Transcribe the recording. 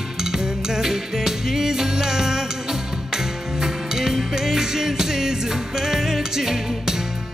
Another day is life. Impatience is a virtue.